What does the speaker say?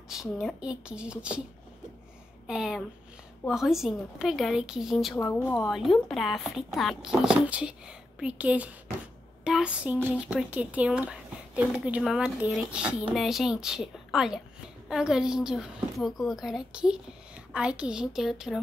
E aqui, gente, o arrozinho. Vou pegar aqui, gente, logo o óleo pra fritar aqui, gente, porque tá assim, gente, porque tem um bico de mamadeira aqui, né, gente? Olha, agora, gente, eu vou colocar aqui. Ai, que gente, tem outro.